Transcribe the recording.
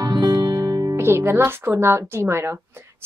Okay, then last chord now, D minor.